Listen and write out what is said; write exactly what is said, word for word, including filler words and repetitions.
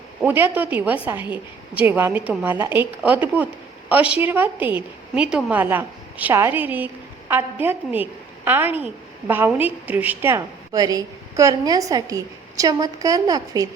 उद्या तो दिवस आहे जेव्हा मी तुम्हाला एक अद्भुत आशीर्वाद देईल. मी तुम्हाला शारीरिक, आध्यात्मिक आणि भावनिकदृष्ट्या बरे करण्यासाठी चमत्कार दाखवेल.